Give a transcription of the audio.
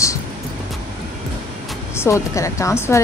So the correct answer